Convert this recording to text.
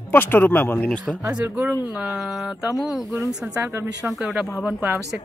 स्पष्ट रूपमा भनिदिनुहोस् त। हजुर, गुरुङ तमु गुरुङ सञ्चारकर्मी सङ्घको एउटा भवनको आवश्यकता।